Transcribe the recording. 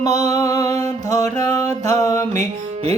মা ধরা ধামে।